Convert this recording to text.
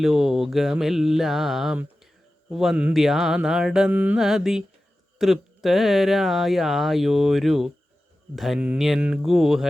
ലോകമെല്ലാം വന്ദ്യാ നടന്നതി തൃപ്തരായൊരു ധന്യൻ ഗുഹ.